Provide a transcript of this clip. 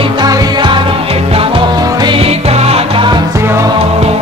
Italiano esta bonita canción.